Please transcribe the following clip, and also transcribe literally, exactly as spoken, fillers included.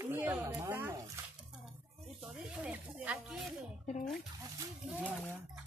Aquí. Aquí.